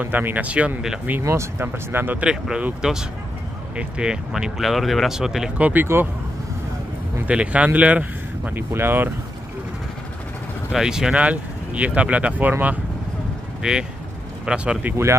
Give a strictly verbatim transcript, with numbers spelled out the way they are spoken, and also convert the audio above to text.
Contaminación de los mismos. Están presentando tres productos: este manipulador de brazo telescópico, un telehandler, manipulador tradicional y esta plataforma de brazo articulado.